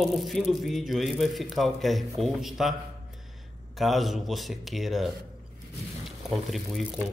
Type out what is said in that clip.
No fim do vídeo aí vai ficar o QR Code, tá? Caso você queira contribuir com o